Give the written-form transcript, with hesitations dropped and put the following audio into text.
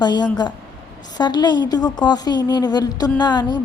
భయంగా. సర్లే ఇదిగో కాఫీ, నేను వెళ్తున్నా అని.